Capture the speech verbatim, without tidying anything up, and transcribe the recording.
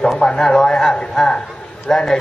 สองพันห้าร้อยห้าสิบห้า และใน